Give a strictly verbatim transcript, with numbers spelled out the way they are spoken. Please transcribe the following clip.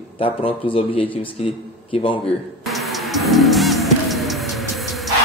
Tá pronto para os objetivos que, que vão vir.